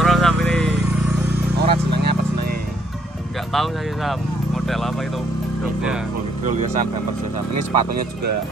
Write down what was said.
Sam ini. Ora jenenge apa jenenge? Nggak tahu saya Sam, model apa itu dropnya. Full ya Sam, bumper Sam. Ini sepatunya juga.